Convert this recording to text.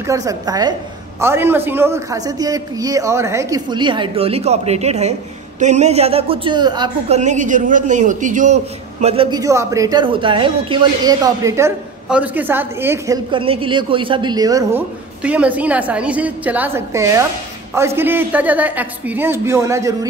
कर सकता है। और इन मशीनों की खासियत ये और है कि fully hydraulic operated है, तो इनमें ज़्यादा कुछ आपको करने की ज़रूरत नहीं होती। जो मतलब कि जो ऑपरेटर होता है वो केवल एक ऑपरेटर और उसके साथ एक हेल्प करने के लिए कोई सा भी लेबर हो तो ये मशीन आसानी से चला सकते हैं आप। और इसके लिए इतना ज़्यादा एक्सपीरियंस भी होना ज़रूरी।